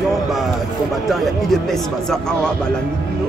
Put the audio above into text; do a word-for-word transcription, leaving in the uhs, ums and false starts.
Bacombattant ya U D P S baza awa, balandi bino.